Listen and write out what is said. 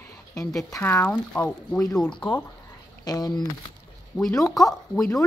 In the town of Huilulco. And Huilulco